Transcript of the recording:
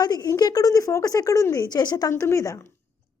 అది ఇంకెక్కడుంది ఫోకస్? ఎక్కడుంది చేసే తంతు మీద?